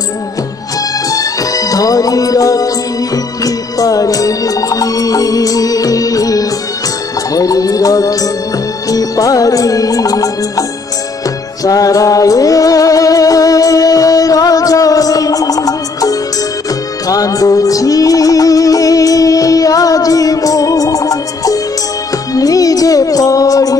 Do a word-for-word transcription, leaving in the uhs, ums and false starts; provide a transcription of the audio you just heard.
ଧରି ରଖି କି ପାରିଲି, ଧରି ରଖି କି ପାରିଲି ସାରା ଏ ରଜନୀ କାନ୍ଦୁଛି ଆଜି ମୁଁ ନିଜେ ପଡ଼ି।